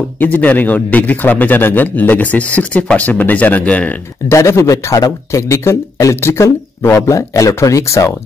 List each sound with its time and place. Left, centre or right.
0.2 s a man's voice: left
4.3 s speech: left